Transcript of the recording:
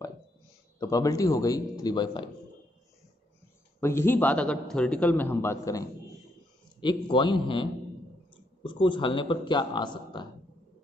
5। तो प्रोबेबिलिटी हो गई 3/5। और यही बात अगर थ्योरेटिकल में हम बात करें, एक कॉइन है, उसको उछालने पर क्या आ सकता है?